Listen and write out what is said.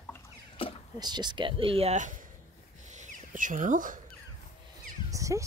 Let's just get the trowel. Sit.